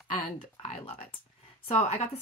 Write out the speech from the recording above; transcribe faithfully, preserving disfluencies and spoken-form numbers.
and I love it. So I got this.